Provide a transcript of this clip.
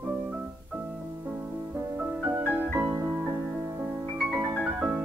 (no speech)